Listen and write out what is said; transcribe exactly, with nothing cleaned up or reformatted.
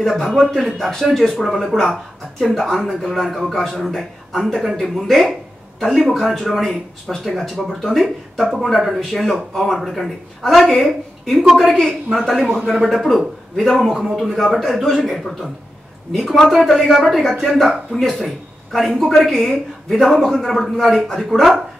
లేదా భగవంతుని దర్శనం చేసుకోవడం వల్ల కూడా అత్యంత ఆనందం కలగడానికి అవకాశాలు ఉంటాయి. అంతకంటే ముందే తల్లి ముఖాన్ని చూడమని స్పష్టంగా చెప్పబడుతోంది. తప్పకుండా అటువంటి విషయంలో అవమానపడకండి. అలాగే ఇంకొకరికి మన తల్లి ముఖం కనబడ్డప్పుడు విధవ ముఖం అవుతుంది కాబట్టి అది దోషంగా ఏర్పడుతుంది. నీకు మాత్రమే తల్లి కాబట్టి నీకు అత్యంత పుణ్యస్త్రీ, కానీ ఇంకొకరికి విధవ ముఖం కనబడుతుంది కానీ అది కూడా